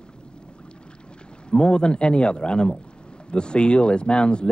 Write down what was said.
More than any other animal, the seal is man's